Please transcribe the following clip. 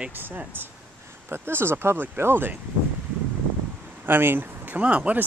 Makes sense. But this is a public building. I mean, come on, what is